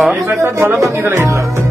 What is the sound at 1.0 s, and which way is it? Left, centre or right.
Speech, right.